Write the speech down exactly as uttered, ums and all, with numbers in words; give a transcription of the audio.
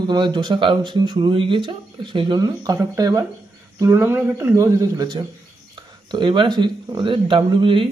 তোমাদের জোসা কাউন্সিলিং শুরু হয়ে গিয়েছে, সেই জন্য কাট অফটা এবার তুলনামূলক একটা লো যেতে চলেছে। তো এবার আসি তোমাদের ডাব্লিউবি।